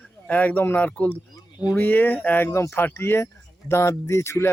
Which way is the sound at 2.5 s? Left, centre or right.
Left.